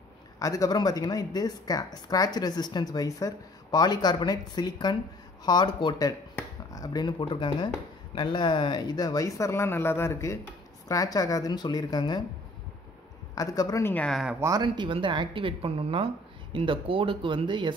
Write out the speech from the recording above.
அதுக்கப்புறம் பார்த்தீங்கன்னா இது scratch resistance visor, polycarbonate silicon hard coated அப்படின்னு போட்டிருக்காங்க. நல்லா இதை வைசர்லாம் நல்லா தான் இருக்குது, ஸ்க்ராட்ச் ஆகாதுன்னு சொல்லியிருக்காங்க. அதுக்கப்புறம் நீங்கள் வாரண்ட்டி வந்து ஆக்டிவேட் பண்ணணுன்னா இந்த கோடுக்கு வந்து